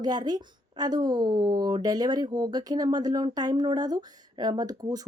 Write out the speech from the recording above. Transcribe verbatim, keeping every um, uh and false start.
ಹೋಗ್ಯಾರ್ರಿ. ಅದು ಡೆಲಿವರಿ ಹೋಗೋಕ್ಕಿಂತ ಮೊದಲು ಒಂದು ಟೈಮ್ ನೋಡೋದು, ಮತ್ತು ಕೂಸು.